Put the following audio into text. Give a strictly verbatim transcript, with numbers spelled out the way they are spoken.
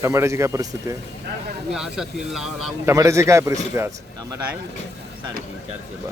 टमाट्याची काय परिस्थिती आहे? टमाट्याची काय परिस्थिती आहे आज? टमाटा आहे साडेतीन चारशे.